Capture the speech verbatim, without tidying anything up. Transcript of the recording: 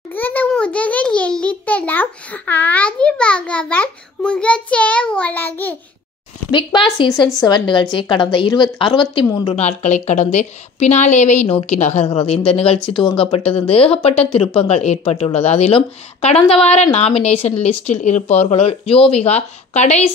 அகர முதல எழுத்தெல்லாம் ஆதி பகவன் முதற்றே உலகு. Bigg Boss season seven நிகழ்ச்சி கடந்த இருபத் அறுபத்தி மூன்று நாட்களை கடந்து பினாலேவை நோக்கி நகர்கிறது. இந்த நிகழ்ச்சி துவங்கப்பட்டது ஏகப்பட்ட திருப்பங்கள் ஏற்பட்டுள்ளது. அதிலும் கடந்த வார நாமினேஷன் லிஸ்டில் இருப்பவர்களுள் ஜோவிகா கடைசி.